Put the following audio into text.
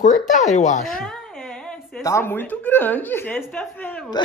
Cortar, eu acho. É, sexta-feira. Tá muito grande. Sexta-feira.